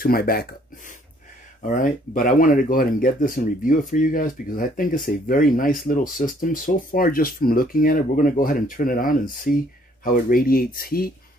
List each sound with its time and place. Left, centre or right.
0.0 s speech: left